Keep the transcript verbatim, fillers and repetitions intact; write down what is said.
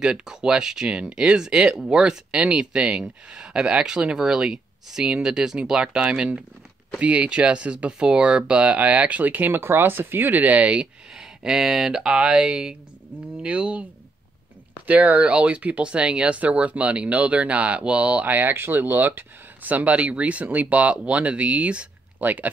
Good question. Is it worth anything? I've actually never really seen the Disney Black Diamond V H S's before, but I actually came across a few today, and I knew there are always people saying, yes, they're worth money. No, they're not. Well, I actually looked. Somebody recently bought one of these, like a